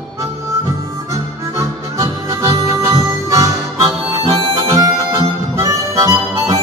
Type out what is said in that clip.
(no speech)